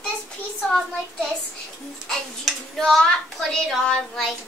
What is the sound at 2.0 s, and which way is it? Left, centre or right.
A child's voice, centre.